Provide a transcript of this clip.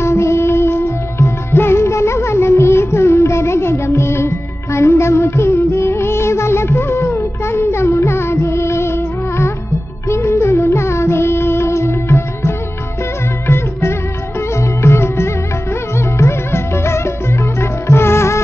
నందనవనమే సుందర జగమే అందము చిందే వలపు చందము నాదే విందులు నావే.